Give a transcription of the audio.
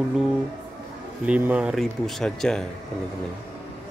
75.000 saja teman-teman.